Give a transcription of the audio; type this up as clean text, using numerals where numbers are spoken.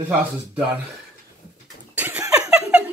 This house is done.